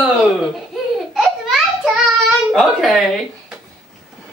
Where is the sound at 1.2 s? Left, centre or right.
Centre.